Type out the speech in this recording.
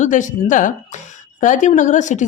ಉದ್ದೇಶದಿಂದ ರಾಜೀವ್ ನಗರ ಸಿಟಿ.